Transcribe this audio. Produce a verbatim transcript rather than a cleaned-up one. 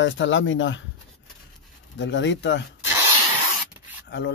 Esta lámina delgadita a lo